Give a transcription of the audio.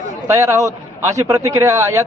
तयार आहोत, अशी प्रतिक्रिया या.